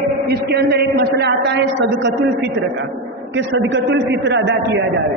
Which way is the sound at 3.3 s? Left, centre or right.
Right.